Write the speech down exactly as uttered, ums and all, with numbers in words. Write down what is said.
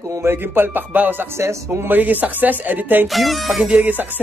Kung magiging palpak ba o success. Kung magiging success, edi thank you. Pag hindi naging success,